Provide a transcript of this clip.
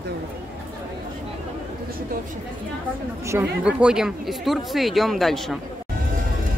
В общем, выходим из Турции, идем дальше.